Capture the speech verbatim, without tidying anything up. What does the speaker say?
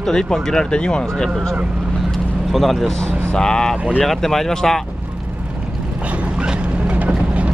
でいっぽん切られてにほんやり取りしてる。そんな感じです。さあ盛り上がってまいりました。